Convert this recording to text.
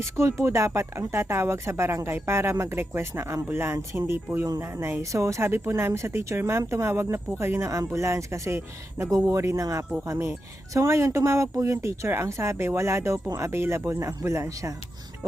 School po dapat ang tatawag sa barangay para mag-request ng ambulance, hindi po yung nanay. So sabi po namin sa teacher, "Ma'am, tumawag na po kayo ng ambulance kasi nag-worry na nga po kami." So ngayon, tumawag po yung teacher, ang sabi, wala daw pong available na ambulansya.